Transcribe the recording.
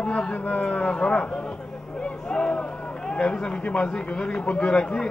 Απ' την αγορά. Και καθίσαμε εκεί μαζί και τον έλεγε Ποντιρακή.